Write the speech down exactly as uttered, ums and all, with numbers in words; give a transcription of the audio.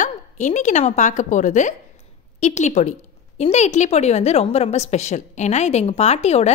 இன்றைக்கி நம்ம பார்க்க போகிறது இட்லி பொடி. இந்த இட்லி பொடி வந்து ரொம்ப ரொம்ப ஸ்பெஷல். ஏன்னா இது எங்கள் பாட்டியோட